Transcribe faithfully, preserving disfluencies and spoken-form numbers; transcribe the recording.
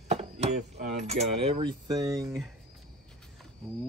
If I've got everything.